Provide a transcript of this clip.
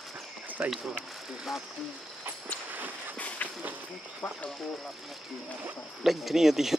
ស្អីទៅ បាក់គ្នាទៀត។